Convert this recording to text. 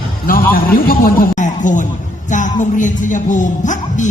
นอกจากริ้วขบวนธง8คนจากโรงเรียนชัยภูมิภักดี